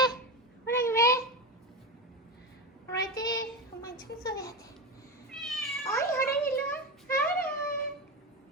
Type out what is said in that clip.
호랑이 왜? 레디. 엄마 청소해야 돼. 어이, 호랑이 일로 와. 호랑.